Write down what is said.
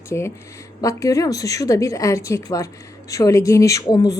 Bak görüyor musun? Şurada bir erkek var. Şöyle geniş omuzu.